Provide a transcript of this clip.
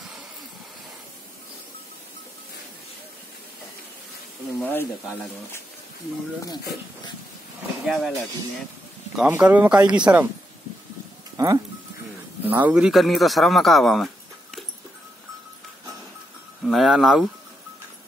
काम करवे में काई की शर्म? हाँ? नावगिरी करनी तो शर्म है का में? नया नाव।